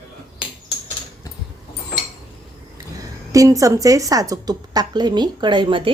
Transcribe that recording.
3 चमचे साजूक तूप टाकले मी कढईमध्ये.